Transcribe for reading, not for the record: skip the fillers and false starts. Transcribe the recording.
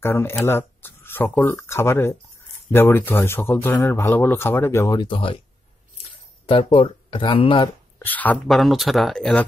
কারণ এলাচ সকল খাবারে ব্যবহৃত হয়, সকল ধরনের ভালো ভালো খাবারে ব্যবহৃত হয়। তারপর রান্নার স্বাদ বাড়ানো ছাড়া এলাচ।